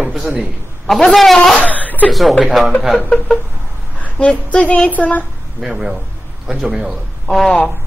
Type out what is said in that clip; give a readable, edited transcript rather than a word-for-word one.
不是你。啊，不是我。有时候我回台湾看。你最近一次吗？没有没有，很久没有了。哦。